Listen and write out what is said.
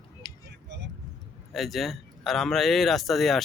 এই যে, আর আমরা এই রাস্তা দিয়ে আসছি।